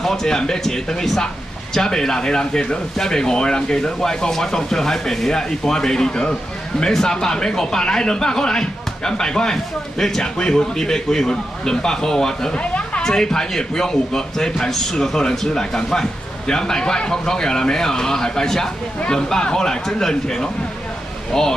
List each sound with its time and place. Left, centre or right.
0.0 s speech: centre
12.5 s a sound: left
13.0 s speech: centre